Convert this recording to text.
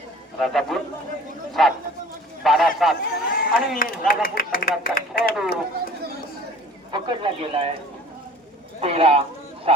राजापूर 7, 12-7 आणि राजापूर संघाचा खेळाडू पकडला गेलाय. 13-7.